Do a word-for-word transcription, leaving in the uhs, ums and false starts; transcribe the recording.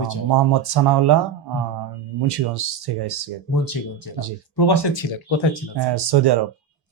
মোহাম্মদ সানাউল্লাহ, আহ, মুন্সিগঞ্জ থেকে এসেছি আর কি। মুন্সিগঞ্জ জেলা। জি। প্রবাসে ছিলেন, কোথায় ছিলেন? হ্যাঁ, সৌদি আরব।